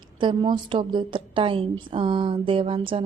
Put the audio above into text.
तर most of the times देवांचा.